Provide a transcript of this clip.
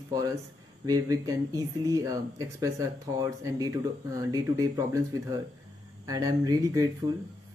For us where we can easily express our thoughts and day-to-day problems with her. And I'm really grateful.